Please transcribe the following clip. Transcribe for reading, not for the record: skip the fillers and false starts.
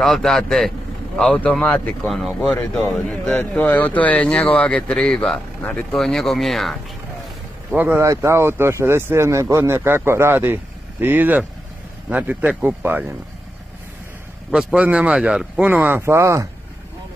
Saltate automatik ono, gore i dole, to je njegova getriba, znači to je njegov mjenjač. Pogledajte auto 67. godine kako radi dizel, znači tek upaljeno. Gospodine Mađar, puno vam hvala.